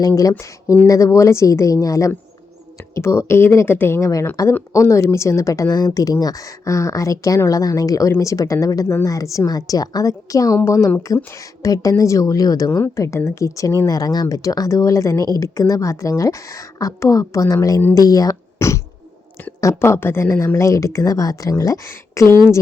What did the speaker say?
അല്ലെങ്കിൽ ഇന്നതുപോലെ ചെയ്ത് കഴിഞ്ഞാൽ ഇപ്പോൾ ഏതിനൊക്കെ തേങ്ങ വേണം അത് ഒന്ന് ഒരുമിച്ച് ഒന്ന് പെട്ടെന്ന് തിരുങ്ങുക. അരയ്ക്കാനുള്ളതാണെങ്കിൽ ഒരുമിച്ച് പെട്ടെന്ന് പെട്ടെന്ന് ഒന്ന് അരച്ച് മാറ്റുക. അതൊക്കെ ആകുമ്പോൾ നമുക്ക് പെട്ടെന്ന് ജോലി ഒതുങ്ങും, പെട്ടെന്ന് കിച്ചണിൽ നിന്ന് ഇറങ്ങാൻ പറ്റും. അതുപോലെ തന്നെ എടുക്കുന്ന പാത്രങ്ങൾ അപ്പോൾ അപ്പോൾ നമ്മൾ എന്ത് ചെയ്യുക, അപ്പോൾ അപ്പോൾ തന്നെ നമ്മൾ എടുക്കുന്ന പാത്രങ്ങൾ ക്ലീൻ.